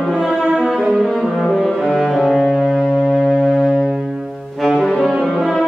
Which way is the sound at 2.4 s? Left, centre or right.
Centre.